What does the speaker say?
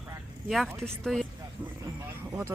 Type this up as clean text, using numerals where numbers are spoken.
Яхти стоять. От.